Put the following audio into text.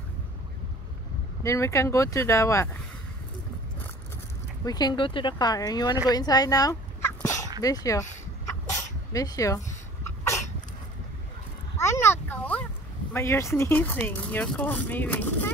Then we can go to the what? We can go to the car. You want to go inside now? Bless you. Bless you. I'm not going. But you're sneezing. You're cold, maybe.